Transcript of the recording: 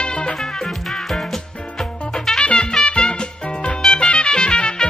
(no speech)